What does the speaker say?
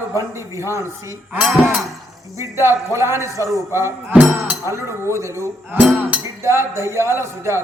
బండి విహాన్సి, బిడ్డ కొలాని స్వరూప, అల్లుడు ఓదెలు, బిడ్డ దయ్యాల సుజాత.